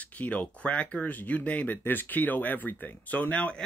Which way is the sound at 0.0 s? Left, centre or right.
Left.